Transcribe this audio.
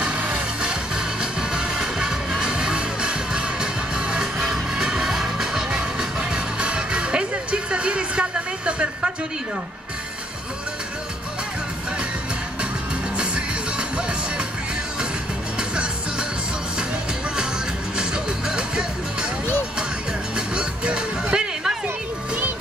Esercizio di riscaldamento per Fagiolino. Bene, Massimi.